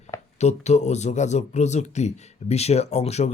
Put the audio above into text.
তথ্য ও যোগাযোগ প্রযুক্তি বিষয়ে অংশ।